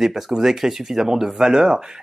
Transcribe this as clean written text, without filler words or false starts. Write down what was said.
Parce que vous avez créé suffisamment de valeur.